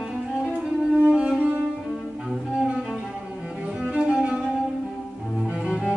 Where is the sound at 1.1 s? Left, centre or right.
Centre.